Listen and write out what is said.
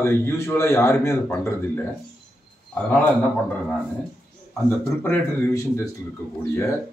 அது யூஸ்வலாக யாருமே அதை பண்ணுறதில்லை. அதனால் என்ன பண்ணுறேன் நான், அந்த ப்ரிப்பரேட்டரி ரிவிஷன் டெஸ்ட்டில் இருக்கக்கூடிய